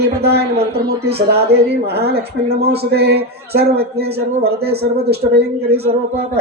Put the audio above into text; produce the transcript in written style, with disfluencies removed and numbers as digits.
ప్రదాయన మంత్రమూర్తి సదాదేవి మహాలక్ష్మి నమోస్తుతే. సర్వజ్ఞే సర్వవరదే సర్వదుష్టభయంకరి సర్వపాప.